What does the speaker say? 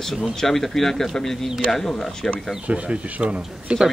Adesso non ci abita più neanche la famiglia di indiani o ci abita ancora? Sì, ci sono. Sì.